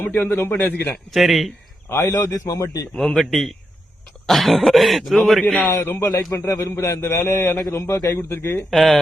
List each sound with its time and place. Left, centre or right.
0.0 s a man's voice: left
1.1 s speech: centre
1.9 s a man's voice: left
3.2 s speech: centre
5.6 s a man's voice: left
8.7 s speech: centre